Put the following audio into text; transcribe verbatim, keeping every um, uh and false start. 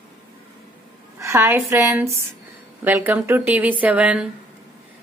Hi friends, welcome to T V seven.